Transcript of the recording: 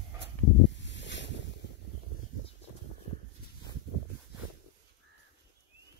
(no speech)